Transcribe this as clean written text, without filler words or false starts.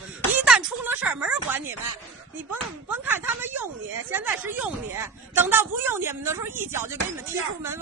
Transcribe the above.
一旦出了事儿，没人管你们。你甭看他们用你，现在是用你，等到不用你们的时候，一脚就给你们踢出门。